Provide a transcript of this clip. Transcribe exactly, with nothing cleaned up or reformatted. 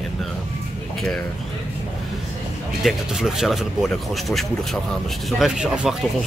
En uh, ik, uh, ik denk dat de vlucht zelf aan de boord ook gewoon voorspoedig zal gaan. Dus het is nog eventjes afwachten of onze